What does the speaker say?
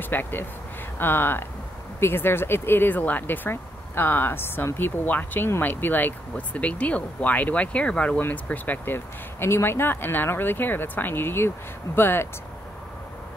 Perspective, because it is a lot different. Some people watching might be like, what's the big deal? Why do I care about a woman's perspective? And you might not, and I don't really care. That's fine. You do you. But